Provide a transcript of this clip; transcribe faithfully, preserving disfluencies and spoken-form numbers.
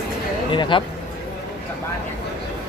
นี่นะครับ